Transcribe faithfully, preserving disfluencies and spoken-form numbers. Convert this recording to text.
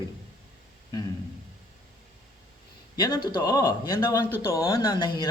Hmm. Yan ang totoo. Yan daw ang totoo na nahirap.